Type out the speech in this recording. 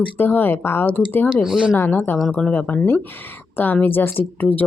ধুতে হয়, পাও ধুতে হবে? বললো না না, তেমন কোনো ব্যাপার নেই। তো আমি জাস্ট একটু।